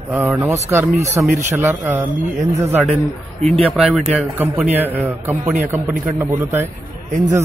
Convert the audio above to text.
नमस्कार, मी समीर शेलार. मी एन्झ garden India private या कंपनीकडनं बोलत आहे. एन्झ.